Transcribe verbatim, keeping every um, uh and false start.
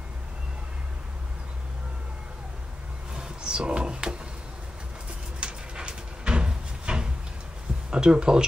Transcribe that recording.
So I do apologize.